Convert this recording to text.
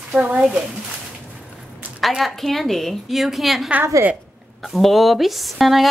For leggings. I got candy. You can't have it, Bobbies. And I got